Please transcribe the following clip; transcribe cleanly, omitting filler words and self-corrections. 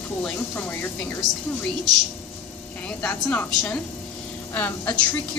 Pulling from where your fingers can reach. Okay, that's an option. A trickier